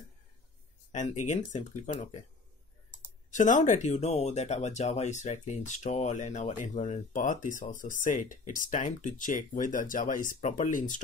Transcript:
And again, simply click on OK. So now that you know that our Java is rightly installed and our environment path is also set, it's time to check whether Java is properly installed.